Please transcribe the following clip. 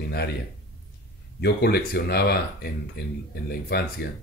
Yo coleccionaba en la infancia.